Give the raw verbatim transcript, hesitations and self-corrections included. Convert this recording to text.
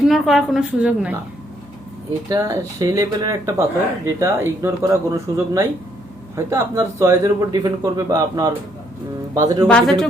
Ignore করার কোনো সুযোগ নাই। না, এটা সেই লেভেলের একটা পাথর যেটা ইগনোর করার কোনো সুযোগ নাই। হয়তো আপনার চয়েসের উপর ডিপেন্ড করবে বা আপনার বাজেটের উপর বাজেটের।